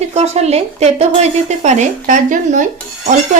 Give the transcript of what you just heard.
কষালে তেতো হয়ে যেতে পারে, তার জন্যই অল্প।